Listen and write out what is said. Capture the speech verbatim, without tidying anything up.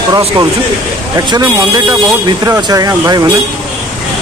Cross କରୁଛୁ। Actually ମନ୍ଦିରଟା ବହୁତ ଭିତରେ ଅଛି ଆଜ୍ଞା ଭାଇମାନେ।